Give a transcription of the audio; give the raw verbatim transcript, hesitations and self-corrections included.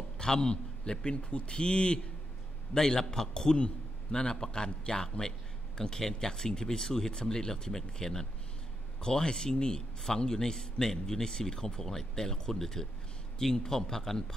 ธรรมและเป็นผู้ที่ ได้รับพระคุณนานาประการจากไม้กางเขนจากสิ่งที่พระเยซูเฮ็ดสำเร็จแล้วที่ไม้กางเขนนั้น ขอให้สิ่งนี้ฝังอยู่ในแน่นอยู่ในชีวิตของพวกเราแต่ละคนด้วยเถิด จึงพร้อมพากัน